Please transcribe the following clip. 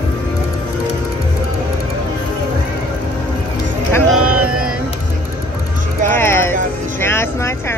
Come on. Yes. Now it's my turn.